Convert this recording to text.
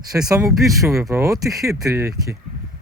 Ще й саму більшу вибрав, от і хитрі які.